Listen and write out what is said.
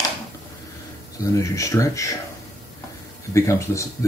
So then as you stretch, it becomes this.